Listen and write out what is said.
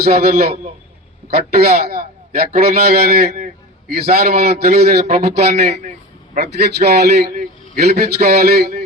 సోదరులు కట్టుగా ఎక్కడున్నా గానీ ఈసారి మనం తెలుగుదేశం ప్రభుత్వాన్ని బ్రతికించుకోవాలి, గెలిపించుకోవాలి.